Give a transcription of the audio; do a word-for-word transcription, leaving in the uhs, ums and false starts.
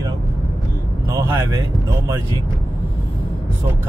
Route, no highway, no merging. So.